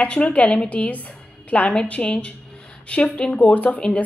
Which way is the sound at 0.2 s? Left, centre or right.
Left.